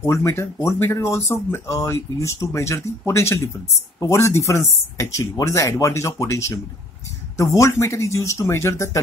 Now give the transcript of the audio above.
Voltmeter. Voltmeter is also used to measure the potential difference. But what is the difference actually? What is the advantage of potentiometer? The voltmeter is used to measure the